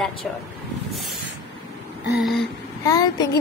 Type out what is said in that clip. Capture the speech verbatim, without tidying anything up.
That sure. Uh, hi, Pinky.